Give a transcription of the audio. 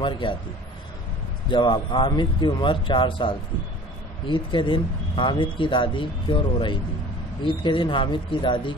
क्या थी? जवाब, हामिद की उम्र 4 साल थी। ईद के दिन हामिद की दादी क्यों रो रही थी? ईद के दिन हामिद की दादी।